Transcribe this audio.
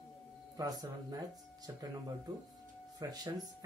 Class 7 Maths, chapter number 2, Fractions.